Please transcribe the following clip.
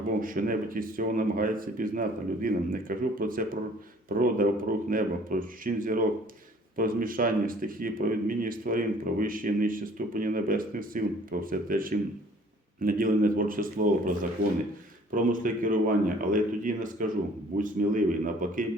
Або що-небудь із цього намагається пізнати людина. Не кажу про це, про природа, про рух неба, про чин зірок, про змішання стихій, про відмінність тварин, про вищі і нижчі ступені небесних сил, про все те, чим наділене творче слово, про закони, промисли керування, але й тоді не скажу: будь сміливий, навпаки.